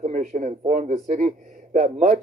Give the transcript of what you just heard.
Commission informed the city that much